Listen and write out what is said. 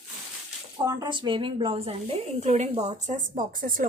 Contrast weaving blouse అండి, including బాక్సెస్లో.